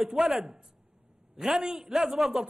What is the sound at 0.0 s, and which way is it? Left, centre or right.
Speech, centre.